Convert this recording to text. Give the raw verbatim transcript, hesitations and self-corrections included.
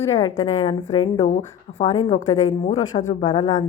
ಸೂರ್ಯ ಹೇಳ್ತಾನೆ, ನನ್ನ ಫ್ರೆಂಡು ಫಾರಿನ್ಗೆ ಹೋಗ್ತಾಯಿದ್ದೆ, ಇನ್ನು ಮೂರು ವರ್ಷ ಆದರೂ ಬರಲ್ಲ.